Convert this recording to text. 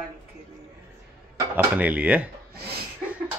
अपने लिए।